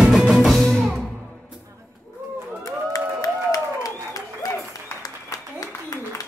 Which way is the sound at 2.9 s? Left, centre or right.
Left.